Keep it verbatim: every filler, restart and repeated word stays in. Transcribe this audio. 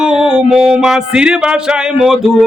মৌমাছির বাসায় মধু।